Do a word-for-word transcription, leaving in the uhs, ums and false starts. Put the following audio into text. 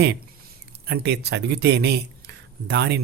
అంటే చదివితేనే దాని.